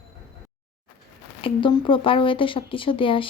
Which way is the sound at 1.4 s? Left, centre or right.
Left.